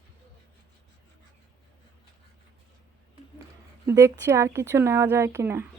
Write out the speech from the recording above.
দেখছি আর কিছু নেওয়া যায় কিনা।